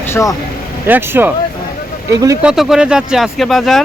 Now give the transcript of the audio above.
100। 100। এগুলি কত করে যাচ্ছে আজকে বাজার?